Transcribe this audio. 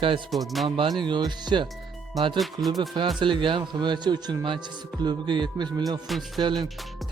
Sky Sport. Manbaning yozishicha, Madrid klubi fransiyalik yarim himoyachi uchun Manchester klubiga 70 million funt sterling.